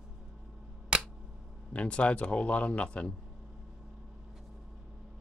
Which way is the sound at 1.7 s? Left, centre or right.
Centre.